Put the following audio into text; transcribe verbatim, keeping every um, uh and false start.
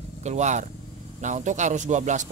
keluar. Nah, untuk arus dua belas.